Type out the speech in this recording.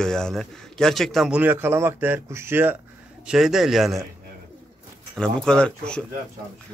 Yani. Gerçekten bunu yakalamak da her kuşçuya şey değil yani. Evet. Yani bu kadar kuşu Çok güzel çalışıyor.